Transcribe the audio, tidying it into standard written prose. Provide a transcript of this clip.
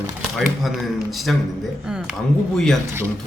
과일 파는 시장이 있는데 망고보이한테 너무.